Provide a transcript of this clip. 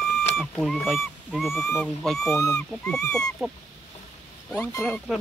អាពូលវាវាយវាយកពុកដោវាវាយកខ្ញុំពុបពុបពុបពុបឡើងត្រែត្រែ។